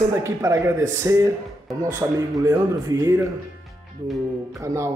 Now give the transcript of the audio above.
Aqui para agradecer ao nosso amigo Leandro Vieira, do canal.